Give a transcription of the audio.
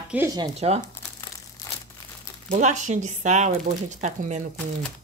Aqui, gente, ó. Bolachinha de sal, é bom a gente tá comendo com.